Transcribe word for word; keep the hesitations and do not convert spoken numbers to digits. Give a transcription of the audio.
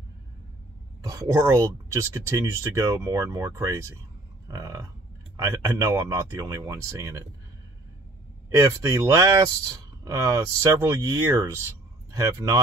The world just continues to go more and more crazy. Uh, I, I know I'm not the only one seeing it. If the last uh, several years have not